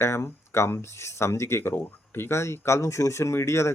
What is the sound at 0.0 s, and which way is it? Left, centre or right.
Speech, left.